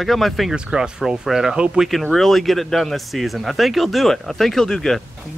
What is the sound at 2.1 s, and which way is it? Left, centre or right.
Speech, centre.